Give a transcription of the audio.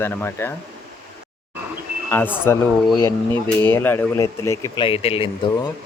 అనమాట. అస్సలు ఎన్ని వేల అడుగులు ఎత్తులేకి ఫ్లైట్ వెళ్ళిందో.